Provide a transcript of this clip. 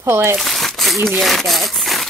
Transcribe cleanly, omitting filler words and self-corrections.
Pull it, the easier it gets.